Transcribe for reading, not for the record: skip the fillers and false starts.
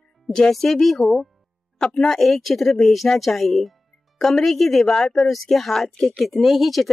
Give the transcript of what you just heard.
जैसे भी हो अपना एक चित्र भेजना चाहिए। कमरे की दीवार पर उसके हाथ के कितने ही चित्र।